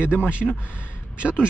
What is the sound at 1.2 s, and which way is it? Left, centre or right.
Speech, centre.